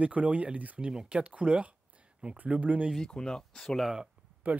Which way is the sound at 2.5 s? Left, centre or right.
Right.